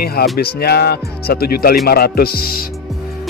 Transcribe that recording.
Habisnya 1.500.000.